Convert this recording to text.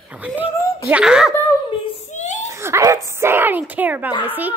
You don't care about Missy? I didn't say I didn't care about Missy.